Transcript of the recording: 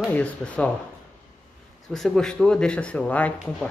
Então é isso, pessoal. Se você gostou, deixa seu like, compartilha.